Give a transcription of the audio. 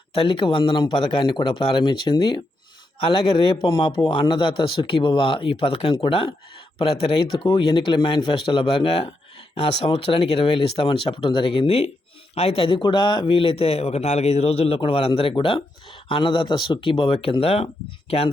తల్లికి వందనం పథకాన్ని కూడా ప్రారంభించింది. అలాగే రేపు మాపు అన్నదాత సుఖీభవ ఈ పథకం కూడా ప్రతి రైతుకు ఎన్నికల మేనిఫెస్టోలో భాగంగా ఆ సంవత్సరానికి 20,000 ఇస్తామని చెప్పడం జరిగింది. అయితే అది కూడా వీలైతే ఒక 4-5 రోజుల్లో కూడా వారందరికీ కూడా అన్నదాత సుఖీభవ కింద కేంద్ర.